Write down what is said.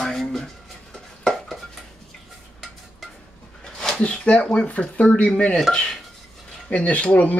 That went for 30 minutes in this little